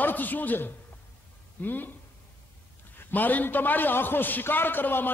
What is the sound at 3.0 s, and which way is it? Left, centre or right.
A man's voice, left.